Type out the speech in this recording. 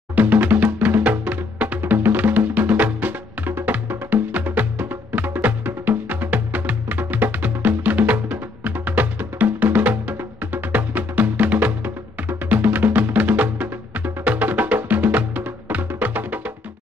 (no speech)